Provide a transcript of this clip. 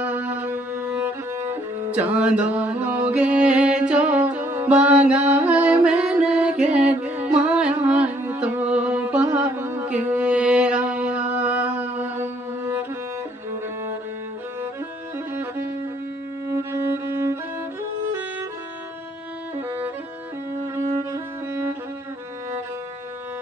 ᱪᱟᱸᱫᱚ ᱜᱮ ᱪᱚ ᱵᱟᱝᱟᱭ ᱢᱮᱱ ᱠᱮᱫ, ᱢᱟᱭᱟᱭ ᱛᱚᱯᱟ ᱠᱮᱜᱼᱟ᱾